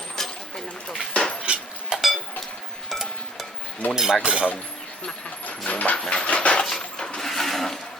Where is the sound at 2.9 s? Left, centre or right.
Centre.